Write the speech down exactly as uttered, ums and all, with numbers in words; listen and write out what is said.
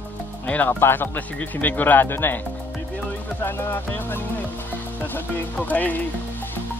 Ngayon nakapasok na, sig- sinigurado na eh. Bibiruin ko sana nga kayo kanina eh. Sasabihin ko kay.